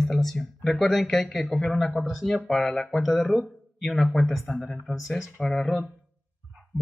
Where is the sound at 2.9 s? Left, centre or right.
Centre.